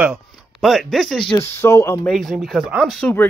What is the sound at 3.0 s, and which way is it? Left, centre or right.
Speech, left.